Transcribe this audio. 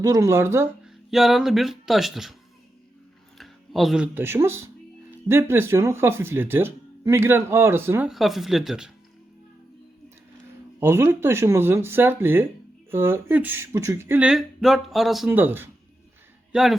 Durumlarda yararlı bir taştır. Azurit taşımız depresyonu hafifletir, migren ağrısını hafifletir. Azurit taşımızın sertliği 3,5 ile 4 arasındadır. Yani